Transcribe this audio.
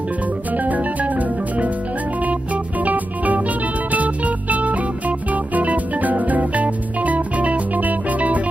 (no speech)